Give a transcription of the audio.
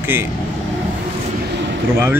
Que probablemente.